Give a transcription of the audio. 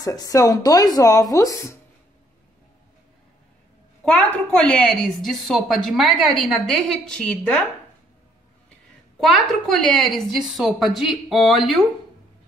São 2 ovos, 4 colheres de sopa de margarina derretida, 4 colheres de sopa de óleo,